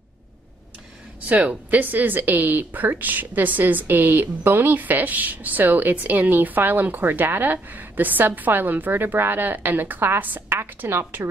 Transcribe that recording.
So this is a perch. This is a bony fish. So it's in the phylum Chordata, the subphylum Vertebrata, and the class Actinopterygii.